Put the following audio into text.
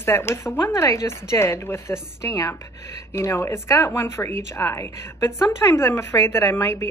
That with the one that I just did with the stamp, you know, it's got one for each eye, but sometimes I'm afraid that I might be